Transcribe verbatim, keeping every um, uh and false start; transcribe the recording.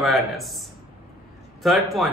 Awareness. Third point.